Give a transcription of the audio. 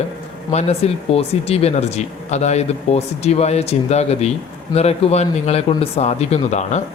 മനസ്സിൽ positive energy, അതായത് പോസിറ്റീവായ ചിന്താഗതി നിറയ്ക്കുവാൻ നിങ്ങളെക്കൊണ്ട് സാധിക്കുന്നതാണ്.